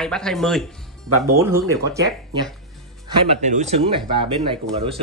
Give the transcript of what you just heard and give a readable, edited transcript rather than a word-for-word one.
Bass 20 và bốn hướng đều có chép nha. Hai mặt này đối xứng này và bên này cũng là đối xứng.